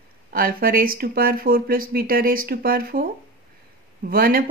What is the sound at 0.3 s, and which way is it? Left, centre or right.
Speech, right.